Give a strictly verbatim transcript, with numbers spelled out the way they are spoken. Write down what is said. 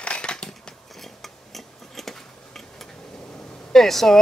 Okay, so.